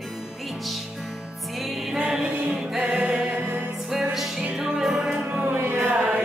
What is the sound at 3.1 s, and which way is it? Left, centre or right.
Music, centre.